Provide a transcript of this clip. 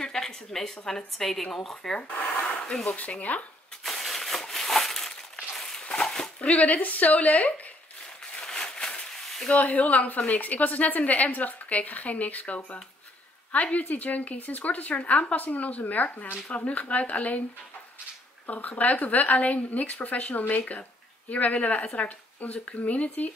Krijg is het meestal zijn het twee dingen ongeveer. Unboxing, ja? Ruben, dit is zo leuk. Ik wil al heel lang van NYX. Ik was dus net in de DM, toen dacht ik, oké, ik ga geen NYX kopen. Hi Beauty Junkie. Sinds kort is er een aanpassing in onze merknaam. Vanaf nu gebruiken we alleen NYX Professional Makeup. Hierbij willen we uiteraard onze community.